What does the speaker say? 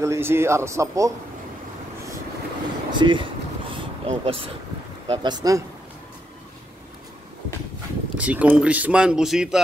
Gali si Arsap po. Si, oh, kakas na. Si Congressman Bosita.